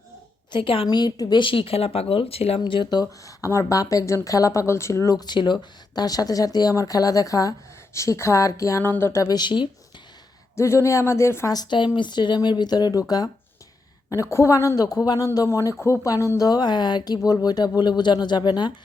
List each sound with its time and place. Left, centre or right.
0.5 s speech: left
2.6 s speech: left
3.0 s speech: left
5.1 s speech: left
8.8 s speech: left
9.3 s speech: left
10.5 s speech: left
11.5 s speech: left
14.1 s speech: left
16.4 s speech: left